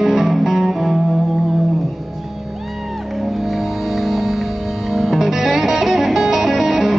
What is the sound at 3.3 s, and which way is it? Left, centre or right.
Music, centre.